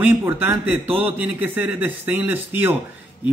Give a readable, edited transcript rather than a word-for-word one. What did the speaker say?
Muy importante, todo tiene que ser de stainless steel. Y